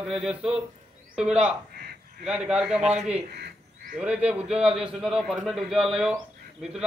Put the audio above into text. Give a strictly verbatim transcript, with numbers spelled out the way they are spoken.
తెలియజేస్తూ కూడా ఇలాంటి కార్యక్రమానికి ఎవరైతే ఉద్యోగాలు చేస్తున్నారో, పర్మనెంట్ ఉద్యోగాలు ఉన్నాయో మిత్రులు.